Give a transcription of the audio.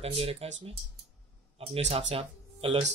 Button दे रखा है इसमें, अपने हिसाब से आप कलर्स।